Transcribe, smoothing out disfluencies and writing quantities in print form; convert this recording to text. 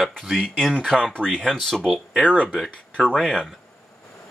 The incomprehensible Arabic Quran.